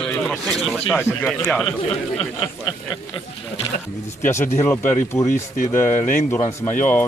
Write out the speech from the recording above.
Il prosecco, lo sai, disgraziato. Mi dispiace dirlo per i puristi dell'endurance, ma io